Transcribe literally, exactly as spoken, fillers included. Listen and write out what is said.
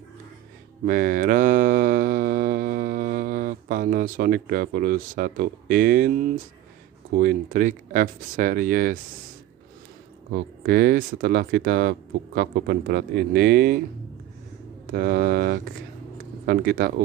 Merek Panasonic dua puluh satu inch Quintric F series. Oke, setelah kita buka beban berat ini, akan kita